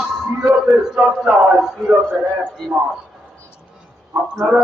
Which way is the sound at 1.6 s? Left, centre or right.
Centre.